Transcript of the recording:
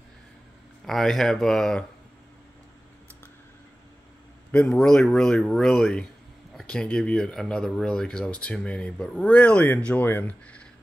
I have been really, really, really, I can't give you another really because I was too many, but really enjoying